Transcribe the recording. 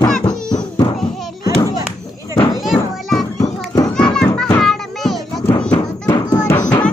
सभी सहेली से बुलाती हो, जला पहाड़ में लगती हो तुम गोरी।